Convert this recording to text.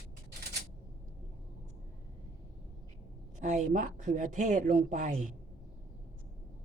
ใส่มะเขือเทศลงไป